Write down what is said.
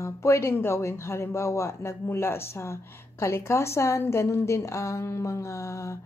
Pwedeng gawin. Halimbawa, nagmula sa kalikasan, ganun din ang mga